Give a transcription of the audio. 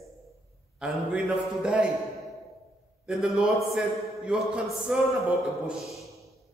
Angry enough to die. Then the Lord said, you are concerned about the bush.